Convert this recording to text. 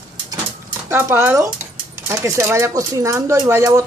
Tapado a que se vaya cocinando y vaya botando.